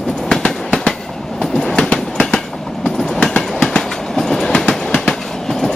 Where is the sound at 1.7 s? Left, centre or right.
Left.